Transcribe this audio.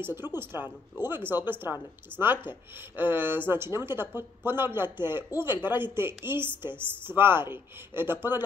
I za drugu stranu, uvek za obe strane, znate. Znači, nemojte da ponavljate uvek, da radite iste stvari, da ponavljate.